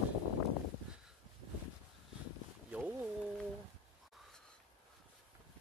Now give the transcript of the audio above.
Jo.